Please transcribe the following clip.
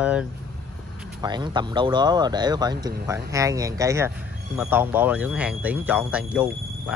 Khoảng tầm đâu đó để khoảng chừng khoảng 2.000 cây ha. Nhưng mà toàn bộ là những hàng tuyển chọn tàn dù. Và